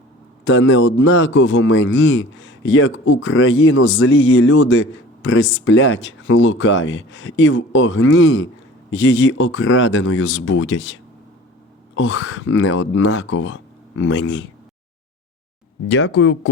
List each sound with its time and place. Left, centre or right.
0.4 s speech: left
15.9 s speech: left